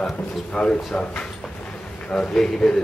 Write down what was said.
Lukavica 2000.